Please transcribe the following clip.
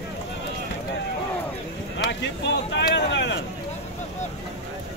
Ha, kelib qoldi.